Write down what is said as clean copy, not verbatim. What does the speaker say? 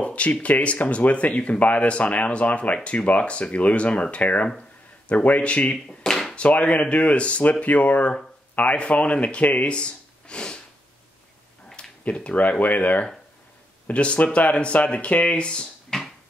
Cheap case comes with it. You can buy this on Amazon for like $2 if you lose them or tear them. They're way cheap. So all you're going to do is slip your iPhone in the case. Get it the right way there. So just slip that inside the case.